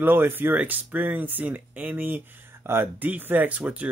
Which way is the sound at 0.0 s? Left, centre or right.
Right.